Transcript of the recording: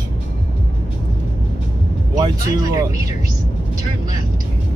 Waitu meters, turn left.